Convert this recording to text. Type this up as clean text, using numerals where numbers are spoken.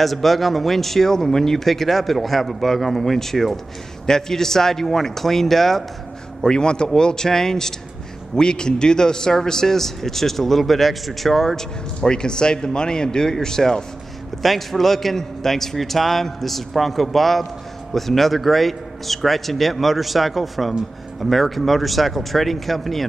Has a bug on the windshield, and when you pick it up, it'll have a bug on the windshield. Now, if you decide you want it cleaned up or you want the oil changed, we can do those services. It's just a little bit extra charge, or you can save the money and do it yourself. But thanks for looking. Thanks for your time. This is Bronco Bob with another great scratch and dent motorcycle from American Motorcycle Trading Company.